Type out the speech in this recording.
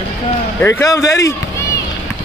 Here he comes, Eddie.